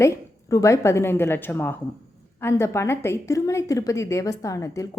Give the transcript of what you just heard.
ரூபாய் 15 லட்சம் ஆகும். அந்த பணத்தை திருமலை திருப்பதி தேவஸ்தானத்தில்.